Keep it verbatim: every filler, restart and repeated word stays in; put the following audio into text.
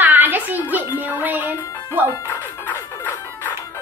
Ah, this is it, man. Whoa.